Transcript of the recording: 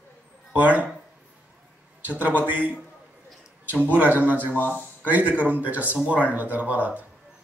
पण छत्रपती शंभूराजांना जेव्हा कैद करून त्याच्या समोर आणलं दरबारात.